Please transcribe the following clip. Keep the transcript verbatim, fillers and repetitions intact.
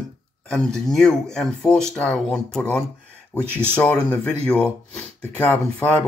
and the new M four style one put on, which you saw in the video, the carbon fibre.